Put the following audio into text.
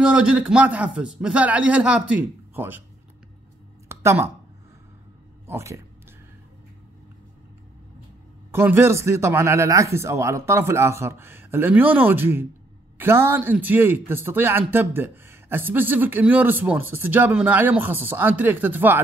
Immunogenic ما تحفز، مثال عليها ال hapten. خوش، تمام، okay. Conversely، طبعا على العكس أو على الطرف الآخر، ال immunogen can initiate، تستطيع ان تبدا specific immune response، استجابة مناعية مخصصة، and react، تتفاعل.